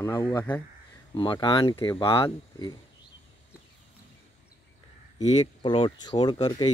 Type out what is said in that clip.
बना हुआ है। मकान के बाद एक प्लॉट छोड़ करके।